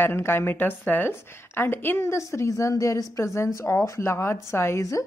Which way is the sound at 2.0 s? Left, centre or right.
Left.